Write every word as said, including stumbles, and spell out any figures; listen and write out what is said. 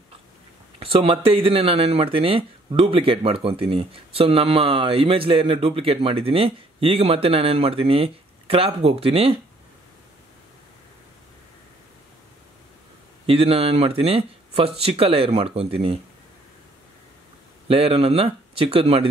So ಮತ್ತೆ ಇದನ್ನೇ ನಾನು ಏನು ಮಾಡ್ತೀನಿ, ಡೂಪ್ಲಿಕೇಟ್ ಮಾಡ್ಕೊತೀನಿ. ಸೊ ನಮ್ಮ ಇಮೇಜ್ ಲೇಯರ್ನ ಡೂಪ್ಲಿಕೇಟ್ ಮಾಡಿದ್ದೀನಿ. ಈಗ ಮತ್ತೆ ನಾನೇನು ಮಾಡ್ತೀನಿ, ಕ್ರಾಪ್ಗೆ ಹೋಗ್ತೀನಿ. ಇದನ್ನ ನಾನು ಏನು ಮಾಡ್ತೀನಿ, ಫಸ್ಟ್ ಚಿಕ್ಕ ಲೇಯರ್ ಮಾಡ್ಕೊತೀನಿ. ಲೇಯರ್ ಅನ್ನೋದನ್ನ ಚಿಕ್ಕದು ಮಾಡಿದ್ದೀನಿ.